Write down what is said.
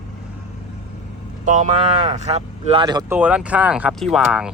ต่อมาครับรายละเอียดของตัวด้านข้างครับที่วาง